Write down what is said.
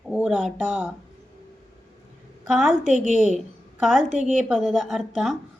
ಹೋರಾಟ. ಕಾಲ್ತೆಗೆ. ಕಾಲ್ತೆಗೆ ಪದದ ಅರ್ಥ.